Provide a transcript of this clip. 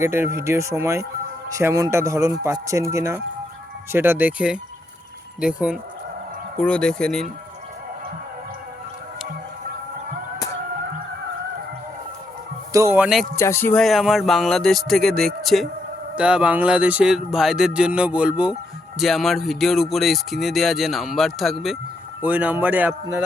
মার্কেটের ভিডিওর সময় সেমনটা ধরন পাচ্ছেন কি না সেটা দেখে দেখুন, পুরো দেখে নিন। তো অনেক চাষি ভাই আমার বাংলাদেশ থেকে দেখছে, তা বাংলাদেশের ভাইদের জন্য বলবো যে আমার ভিডিওর উপরে স্ক্রিনে দেওয়া যে নাম্বার থাকবে ওই নাম্বারে আপনারা।